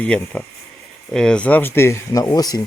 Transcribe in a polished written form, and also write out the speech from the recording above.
Клієнта. Завжди на осінь.